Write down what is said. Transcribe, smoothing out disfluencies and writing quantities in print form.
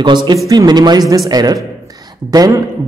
Because if we minimize this error, then